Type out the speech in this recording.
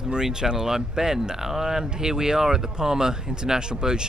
Marine Channel, I'm Ben, and here we are at the Palma International Boat Show.